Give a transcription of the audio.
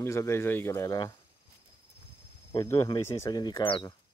Camisa 10 aí, galera. Foi 2 meses sem sair de casa.